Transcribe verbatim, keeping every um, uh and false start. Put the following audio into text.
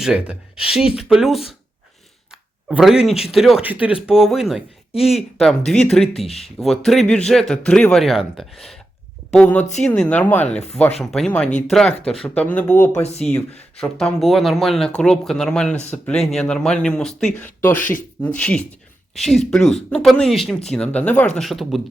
Бюджета. шість плюс, в районі чотири-чотири з половиною і там дві-три тисячі. Вот, три бюджети, три варіанти. Повноцінний, нормальний, в вашому понимании, трактор, щоб там не було пасів, щоб там була нормальна коробка, нормальне сцеплення, нормальні мости, то шість, шість, шість плюс. Ну, по нинішнім цінам, да, неважно, що то буде.